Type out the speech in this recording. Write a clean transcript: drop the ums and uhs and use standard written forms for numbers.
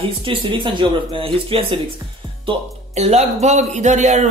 History, civics and geography, history and civics. तो लगभग इधर यार।